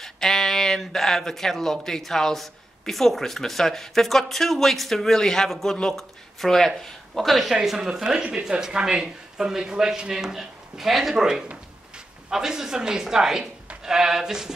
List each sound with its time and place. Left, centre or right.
0.0 s speech: centre